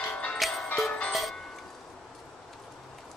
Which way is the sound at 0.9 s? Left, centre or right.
Left.